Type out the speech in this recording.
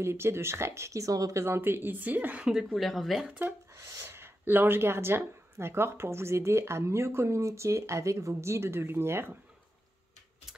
Les pieds de Shrek qui sont représentés ici, de couleur verte. L'ange gardien, d'accord, pour vous aider à mieux communiquer avec vos guides de lumière.